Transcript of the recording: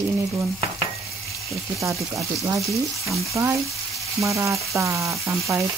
Ini bun. Terus kita aduk-aduk lagi sampai merata, sampai